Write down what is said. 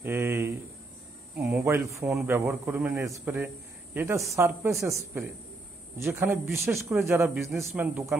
এই mobile phone ব্যবহার করবেন স্প্রে, এটা সারফেস স্প্রে, যেখানে বিশেষ করে যারা বিজনেসম্যান দোকান।